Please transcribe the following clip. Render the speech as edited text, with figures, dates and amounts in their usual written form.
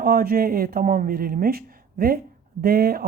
ACE tamam verilmiş ve DA.